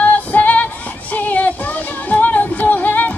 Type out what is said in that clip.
さ。視野の6畳半。